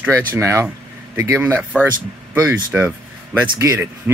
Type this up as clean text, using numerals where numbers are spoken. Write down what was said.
Stretching out to give them that first boost of let's get it.